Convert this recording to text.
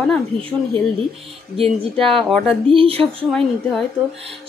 না ভীষণ হেলদি, গেঞ্জিটা অর্ডার দিয়েই সবসময় নিতে হয়। তো।